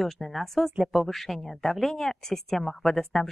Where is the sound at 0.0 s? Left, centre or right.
Centre.